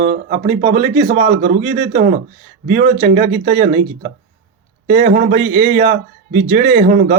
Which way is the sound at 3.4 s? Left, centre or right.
Centre.